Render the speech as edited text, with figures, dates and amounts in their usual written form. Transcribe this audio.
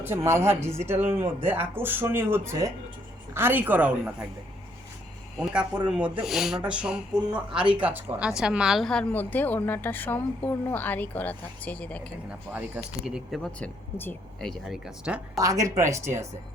হচ্ছে মালহা ডিজিটালের মধ্যে আকর্ষণীয় হচ্ছে আরি করা ওড়না থাকবে। কোন কাপড়ের মধ্যে ওড়নাটা সম্পূর্ণ আরি কাজ করা। আচ্ছা, মালহার মধ্যে ওড়নাটা সম্পূর্ণ আরি করা থাকছে, এই যে দেখেন। দেখেন আপু, আরি কাজটা কি দেখতে পাচ্ছেন? জি। এই যে আরি কাজটা আগের প্রাইসটি আছে।